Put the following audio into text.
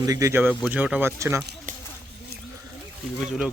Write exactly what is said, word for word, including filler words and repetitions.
দিক দিয়ে যাবে বুঝে ওঠা পারছে না। কিছু কিছু লোক।